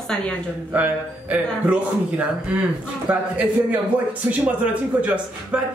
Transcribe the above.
سریع انجام می‌دی؟ رخ می‌گیرم، بعد افمیام، وای سویچ مازراتیم کجاست؟ بعد.